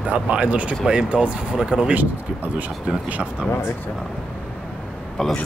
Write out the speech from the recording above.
Da hat man ein so ein Stück mal eben 1500 Kalorien. Also ich habe den nicht geschafft damals. Ja, echt, ja. Weil das